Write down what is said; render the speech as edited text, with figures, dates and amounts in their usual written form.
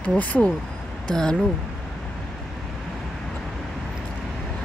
不复得路。